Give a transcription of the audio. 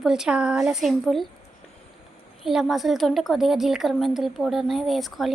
చాలా సింపుల్. ఇలా మసులుతుంటే కొద్దిగా జీలకర్ర మెంతుల పొడి అనేది వేసుకోవాలి.